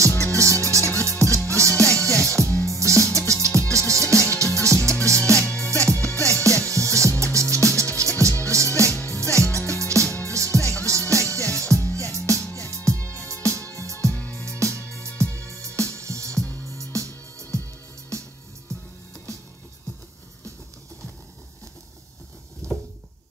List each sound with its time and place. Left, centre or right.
0.3 s music: right
5.4 s music: left
5.7 s music: right
14.1 s music: left
14.9 s music: right
22.6 s a sound: right